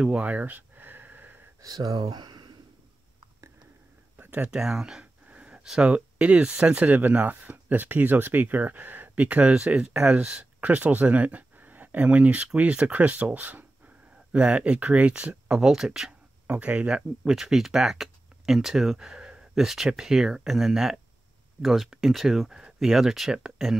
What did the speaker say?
Wires. So put that down. So it is sensitive enough, this piezo speaker, because it has crystals in it, and when you squeeze the crystals, that it creates a voltage, okay, that which feeds back into this chip here, and then that goes into the other chip and